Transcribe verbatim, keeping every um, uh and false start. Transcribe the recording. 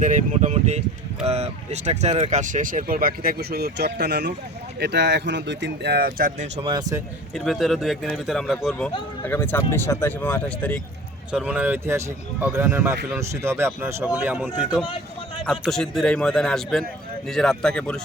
এই মোটামুটি স্ট্রাকচারের কাজ শেষ, এরপর বাকি থাকবে শুধু চট টানানো। এটা এখনও দুই তিন চার দিন সময় আছে, এর ভেতরে দু একদিনের ভিতরে আমরা করব। আগামী ছাব্বিশ, সাতাশ এবং আঠাশ তারিখ চরমোনাইয়ের ঐতিহাসিক অগ্রহায়ণের মাহফিল অনুষ্ঠিত হবে। আপনারা সকলেই আমন্ত্রিত। আত্মসিদ্ধির এই ময়দানে আসবেন, নিজের আত্মাকে পরিশুদ্ধ।